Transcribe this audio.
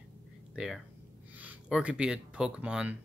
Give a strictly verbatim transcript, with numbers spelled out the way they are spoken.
there. Or it could be a Pokemon.